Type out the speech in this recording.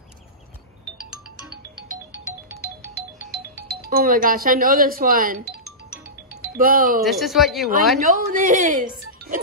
Oh my gosh, I know this one. Bo. This is what you want? I know this.